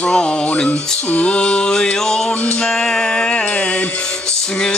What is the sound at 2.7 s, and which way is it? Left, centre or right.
Music, centre.